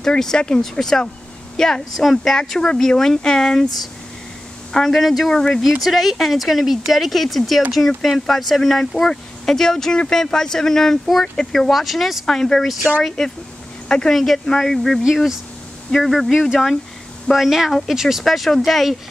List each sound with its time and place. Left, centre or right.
0.0 s speech: centre
4.7 s speech: centre
5.3 s speech: centre
5.6 s speech: centre
11.7 s speech: centre
12.3 s speech: centre
14.1 s speech: centre
15.0 s speech: centre